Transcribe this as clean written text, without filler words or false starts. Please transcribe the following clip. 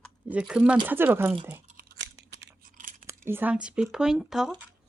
이제 금만 찾으러 가면 돼. 이상 GP 포인터.